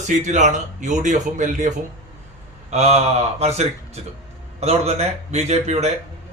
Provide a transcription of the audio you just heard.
സീറ്റിലാണ് UDFും LDFും മത്സരിച്ചത്. അതോടൊപ്പം തന്നെ BJPയുടെ